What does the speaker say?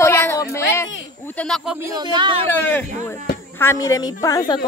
Voy a comer. Usted no ha comido nada. Ah, mire mi panza.